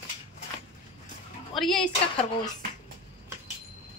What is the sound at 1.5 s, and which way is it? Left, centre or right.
Speech, centre.